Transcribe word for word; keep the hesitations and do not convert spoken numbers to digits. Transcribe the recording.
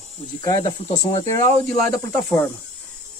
O de cá é da flutuação lateral, o de lá é da plataforma.